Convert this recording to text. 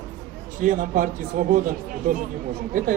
Членом партии «Свобода» мы тоже не можем. Это